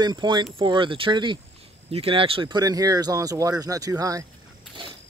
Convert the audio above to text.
In point for the Trinity. You can actually put in here as long as the water's not too high.